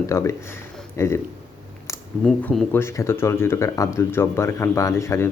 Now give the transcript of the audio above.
হবে। এই যে মুখোশ খ্যাত চলচ্চিত্রকার আব্দুল জব্বার খান বাংলাদেশ স্বাধীনতা।